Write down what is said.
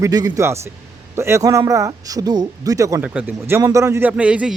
Video কিন্তু আছে। তো এখন আমরা শুধু দুইটা কন্ট্রাক্টর দেবো। যেমন ধরুন যদি আপনি এই যে